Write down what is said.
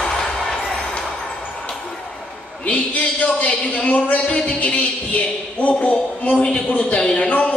Ningĩ njoke njuge mũndũ ũrĩa twĩtĩkĩrĩtie gũkũ Mũhĩndĩ kũruta wĩra no.